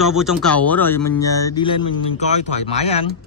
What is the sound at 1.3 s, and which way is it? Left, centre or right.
Speech, centre.